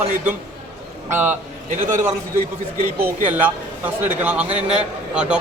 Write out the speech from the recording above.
സമയത്തും എന്റെ അടുത്ത് അവർ പറഞ്ഞു, സിജോ ഇപ്പോൾ ഫിസിക്കലി ഇപ്പോൾ ഓക്കെ അല്ല, റെസ്റ്റ് എടുക്കണം. അങ്ങനെ എന്നെ.